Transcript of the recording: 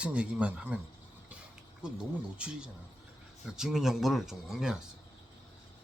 얘기만 하면 그건 너무 노출이잖아. 그러니까 증인 정보를 좀 옮겨놨어요.